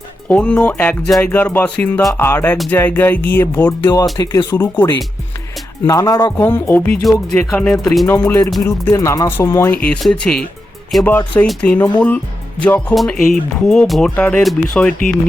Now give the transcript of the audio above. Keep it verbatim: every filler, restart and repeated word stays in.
অন্য এক জায়গার বাসিন্দা আর এক জায়গায় গিয়ে ভোট দেওয়া থেকে শুরু করে নানা রকম অভিযোগ যেখানে তৃণমূলের বিরুদ্ধে নানা সময় এসেছে, এবার সেই তৃণমূল যখন এই ভুয়ো ভোটারের বিষয়টি।